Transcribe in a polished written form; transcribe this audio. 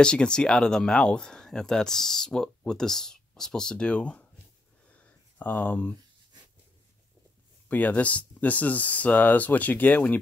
Guess you can see out of the mouth if that's what this was supposed to do. But yeah, this is what you get when you